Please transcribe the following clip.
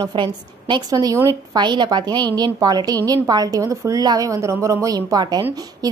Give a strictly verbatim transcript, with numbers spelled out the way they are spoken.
Friends. Next வந்து unit ஃபைவ்ல பார்த்தீங்கன்னா Indian polity. Indian polity வந்து ஃபுல்லாகவே வந்து ரொம்ப ரொம்ப இம்பார்ட்டன்ட்.